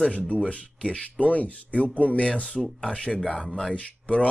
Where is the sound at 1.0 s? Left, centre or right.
Left.